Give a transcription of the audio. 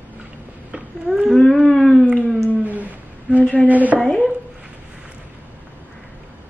Mmm. You wanna try another bite?